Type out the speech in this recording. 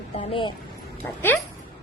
ಮತ್ತೆ.